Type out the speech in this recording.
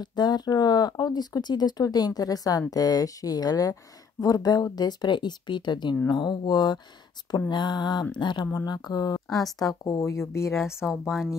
Dar au discuții destul de interesante și ele vorbeau despre ispită din nou. Spunea Ramona că asta cu iubirea sau banii.